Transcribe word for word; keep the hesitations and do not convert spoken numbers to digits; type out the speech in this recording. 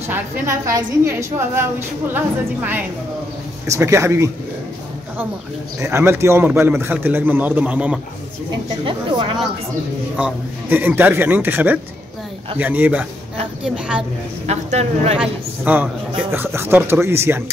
مش عارفينها، فعايزين يعيشوها بقى ويشوفوا اللحظة دي معانا. اسمك إيه يا حبيبي؟ عمر. عملت إيه يا عمر بقى لما دخلت اللجنة النهارده مع ماما؟ انتخبت وعملت. آه، انت عارف يعني إيه انتخابات؟ يعني إيه بقى؟ اكتب حد. اختار الرئيس. آه، اخترت رئيس يعني.